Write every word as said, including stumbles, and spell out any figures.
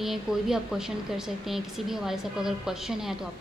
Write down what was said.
कोई भी आप क्वेश्चन कर सकते हैं, किसी भी हवाले से आपको अगर क्वेश्चन है तो आप।